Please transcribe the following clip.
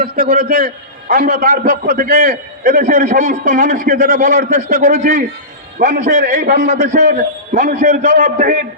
চেষ্টা করেছে। আমরা তার পক্ষ থেকে এদেশের সমস্ত মানুষকে যেটা বলার চেষ্টা করেছি, মানুষের এই বাংলাদেশের মানুষের জবাবদিহি।